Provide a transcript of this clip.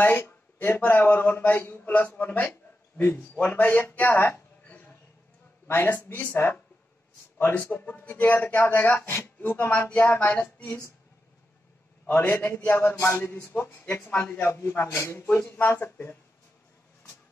By ए बराबर 1 by u plus 1 by v। 1 by f क्या है, -20 है, और इसको पुट कीजिएगा तो क्या हो जाएगा, यू का मान दिया है -30 और ए नहीं दिया हुआ तो मान लीजिए इसको x मान लीजिए और v मान लीजिए, कोई चीज मान सकते हैं।